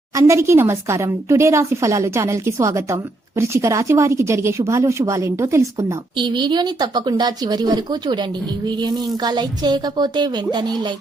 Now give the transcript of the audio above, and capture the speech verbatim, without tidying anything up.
అందరికీ నమస్కారం. టుడే రాశి ఫలాలు ఛానల్ కి స్వాగతం. వృశ్చిక రాశి వారికి జరిగే శుభాలో శుభాలేంటో తెలుసుకుందాం. ఈ వీడియోని తప్పకుండా చివరి వరకు చూడండి. ఈ వీడియోని ఇంకా లైక్ చేయకపోతే వెంటనే లైక్.